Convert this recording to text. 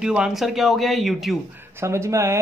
Answer क्या हो गया है? यूट्यूब। समझ में आया?